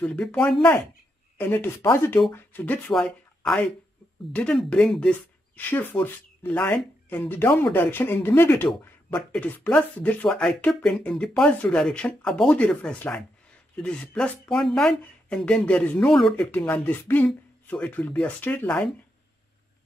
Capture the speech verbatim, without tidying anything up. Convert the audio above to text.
Will be zero point nine, and it is positive, so that's why I didn't bring this shear force line in the downward direction in the negative, but it is plus, so that's why I kept it in the positive direction above the reference line. So this is plus zero point nine, and then there is no load acting on this beam, so it will be a straight line.